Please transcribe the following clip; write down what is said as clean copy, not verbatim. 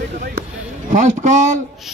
First call.